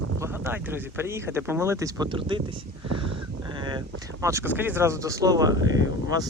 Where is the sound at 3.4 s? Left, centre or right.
Centre.